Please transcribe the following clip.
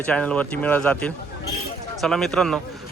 चॅनलवरती मिळत जातील. चला मित्रांनो.